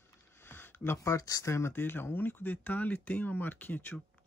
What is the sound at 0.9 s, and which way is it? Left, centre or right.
Speech, left.